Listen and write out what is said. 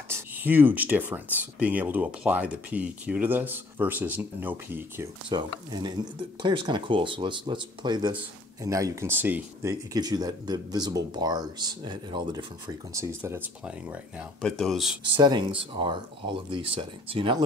Huge difference being able to apply the PEQ to this versus no PEQ. So, and the player's kind of cool. So let's play this. And now you can see it gives you that the visible bars at all the different frequencies that it's playing right now. But those settings are all of these settings. So you're not